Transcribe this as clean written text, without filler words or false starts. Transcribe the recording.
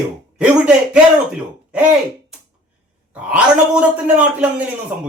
എവിടെ? കേരളത്തിലോ? ഏയ്, കാരണഭൂതത്തിന്റെ നാട്ടിൽ അങ്ങനെയൊന്നും സംഭവിക്കും.